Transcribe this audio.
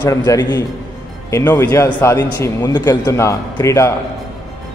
జరిగి ఎన్నో విజయాలు సాధించి ముందుకెళ్తున్న క్రీడా.